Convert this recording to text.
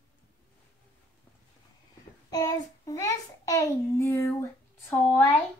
Is this a new toy?